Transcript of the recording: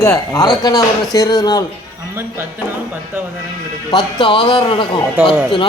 அரக்கனை அவரை சேர்றதுனால் அம்மன் 10 நாளும் 10 அவதாரங்கள் எடுக்கும். 10 அவதாரம் நடக்கும். 10 நாள்.